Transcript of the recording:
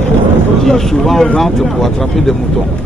qui souvent rentrent pour attraper des moutons.